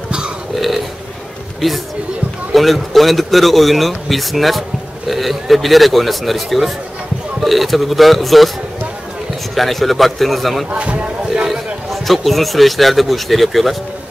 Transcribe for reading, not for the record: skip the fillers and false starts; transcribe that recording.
Biz oynadıkları oyunu bilsinler ve bilerek oynasınlar istiyoruz. Tabii bu da zor. Yani şöyle baktığınız zaman çok uzun süreçlerde bu işleri yapıyorlar.